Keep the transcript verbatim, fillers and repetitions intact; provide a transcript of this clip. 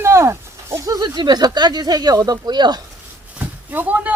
옥수수집에서 까지 세 개 얻었고요. 요거는.